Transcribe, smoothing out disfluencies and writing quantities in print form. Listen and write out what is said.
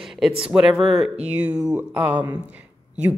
It's whatever you